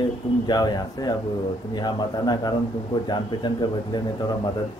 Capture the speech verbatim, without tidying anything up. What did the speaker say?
तुम जाओ यहाँ से, अब तुम यहाँ मत आना, कारण तुमको जान पहचान के बदले में थोड़ा मदद।